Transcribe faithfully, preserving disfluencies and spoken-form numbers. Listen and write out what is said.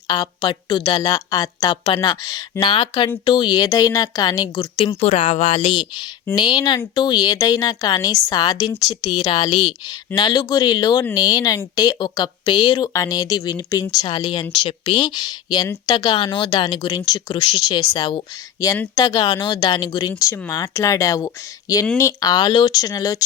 ఆ పట్టుదల, ఆ తపన, నాకంటూ ఏదైనా కానీ గుర్తింపు రావాలి, నేనంటూ ఏదైనా కానీ సాధించి తీరాలి, నలుగురిలో నేనంటే ఒక పేరు అనేది వినిపించాలి అని చెప్పి ఎంతగానో దాని గురించి కృషి చేశావు, ఎంతగానో దాని గురించి మాట్లాడావు, ఎన్ని ఆలోచనలు.